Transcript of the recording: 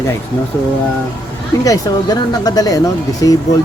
Guys, no? So, yun guys, so ganun lang kadali, no? Disable.